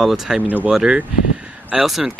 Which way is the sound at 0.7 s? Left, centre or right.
Centre.